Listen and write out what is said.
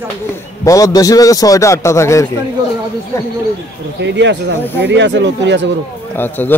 বলদ বেশিরভাগ 6টা 8টা থাকে আর কি। রেডি আছে, রেডি আছে, লতুরি আছে গরু। আচ্ছা।